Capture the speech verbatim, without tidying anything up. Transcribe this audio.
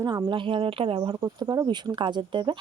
আমলা hair অয়েলটা ব্যবহার করতে পারো, ভীষণ কাজের দেবে।